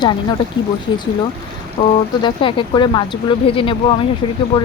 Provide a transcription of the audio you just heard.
জানি না ওটা কি বসিয়েছিল। ও তো দেখো এক এক করে মাছগুলো ভেজে নেবো। আমি শাশুড়িকে বললাম।